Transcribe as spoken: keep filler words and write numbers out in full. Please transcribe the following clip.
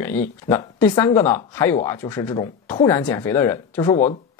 原因。那第三个呢，还有啊，就是这种突然减肥的人，就是我。